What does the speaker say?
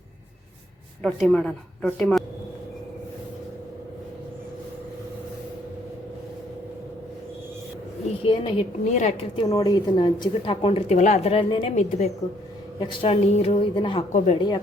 ರೊಟ್ಟಿ ಮಾಡೋಣ. ರೊಟ್ಟಿ ಈಗೇನು ಹಿಟ್ಟು ನೀರು ಹಾಕಿರ್ತೀವಿ ನೋಡಿ, ಇದನ್ನು ಜಿಗಟು ಹಾಕ್ಕೊಂಡಿರ್ತೀವಲ್ಲ, ಅದರಲ್ಲೇ ಮಿದ್ದಬೇಕು. ಎಕ್ಸ್ಟ್ರಾ ನೀರು ಇದನ್ನು ಹಾಕ್ಕೋಬೇಡಿ.